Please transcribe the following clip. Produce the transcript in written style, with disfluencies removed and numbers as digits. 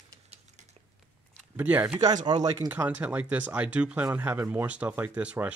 But yeah, if you guys are liking content like this, I do plan on having more stuff like this where I